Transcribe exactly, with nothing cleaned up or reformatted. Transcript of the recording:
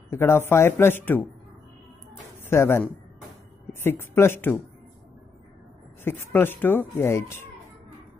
ఇక్కడ five plus two seven, six plus two six plus two eight.